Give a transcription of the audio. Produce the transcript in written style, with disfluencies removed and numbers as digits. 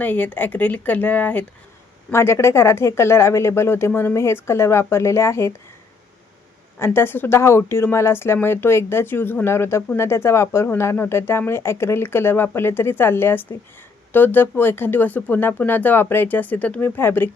नाही आहेत, acrylic colour आहेत. माझ्याकडे घरात हे कलर अवेलेबल होते म्हणून मी हेच कलर वापरलेले आहेत. आणि तसंसुद्धा हा ओटी रुमाल असल्यामुळे तो एकदाच यूज होणार होता, पुन्हा त्याचा वापर होणार नव्हता, त्यामुळे ॲक्रेलिक कलर वापरले तरी चालले असते. तो जर एखादी वस्तू पुन्हा पुन्हा जर वापरायची असते तर तुम्ही फॅब्रिक.